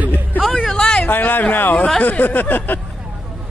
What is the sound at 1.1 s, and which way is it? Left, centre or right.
Speech, left.